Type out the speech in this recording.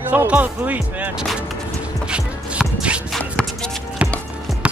Someone call the police, man.